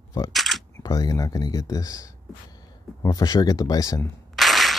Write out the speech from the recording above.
Fuck. Probably not gonna get this. I'm gonna for sure get the bison.